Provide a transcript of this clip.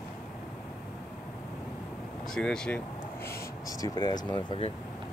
See that shit? Stupid ass motherfucker.